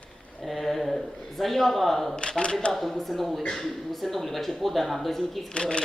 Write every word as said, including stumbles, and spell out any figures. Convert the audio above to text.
Е, Заява кандидатом в усиновлювачі- в усиновлювачі подана до Зіньківського району.